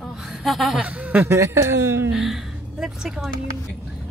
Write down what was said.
Lipstick on you.